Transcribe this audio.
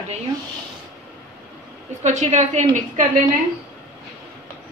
रही हूँ। इसको अच्छी तरह से मिक्स कर लेना है।